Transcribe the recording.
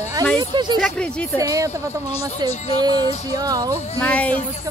Aí que a gente Mas você acredita? Senta pra tomar uma cerveja e ó, ouvir essa música.